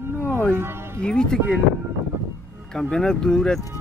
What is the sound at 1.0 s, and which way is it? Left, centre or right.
Speech, centre.